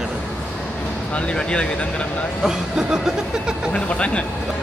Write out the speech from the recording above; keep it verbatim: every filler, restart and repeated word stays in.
සල්ලි වැඩිලා වියදම් කරන්න ආවේ. කොහෙන්ද පටන් ගන්නේ?